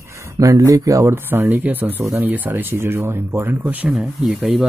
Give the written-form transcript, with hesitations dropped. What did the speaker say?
Mendeleev के आवर्त सारणी के संशोधन, ये सारी चीज़ें जो इंपॉर्टेंट क्वेश्चन है, ये कई बार।